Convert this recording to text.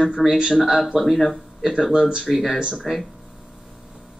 Information up. Let me know if it loads for you guys, okay?